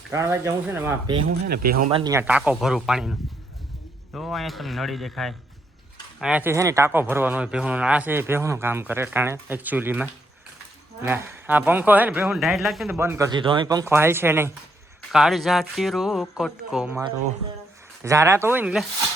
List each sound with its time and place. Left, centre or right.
0.1 s speech: centre
1.5 s speech: right
1.9 s a man's voice: centre
18.0 s speech: centre